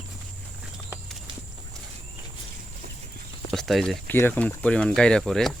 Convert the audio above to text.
অবস্থায় যে কীরকম পরিমাণ গাইরা পড়ে।